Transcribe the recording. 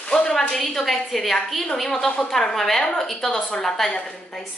Otro vaquerito que es este de aquí, lo mismo, todos costaron 9 euros y todos son la talla 36.